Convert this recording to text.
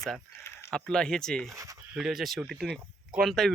आपला हेच आहे, व्हिडिओच्या शेवटी तुम्ही कोणताही.